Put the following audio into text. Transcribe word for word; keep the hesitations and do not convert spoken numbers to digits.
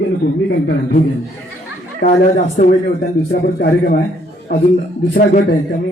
नको, मी कंटाळा ठेवू. का आल्यावर जास्त वेळ नाही होत आणि दुसरा परत कार्यक्रम आहे, अजून दुसरा गट आहे, त्यामुळे.